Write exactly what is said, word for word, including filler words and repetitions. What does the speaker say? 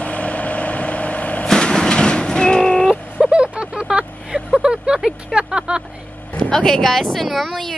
Oh my, oh my god. Okay guys, so normally you'd